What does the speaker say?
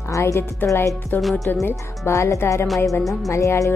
1991-ൽ ബാലതാരമായി വന്ന് മലയാളികളുടെ.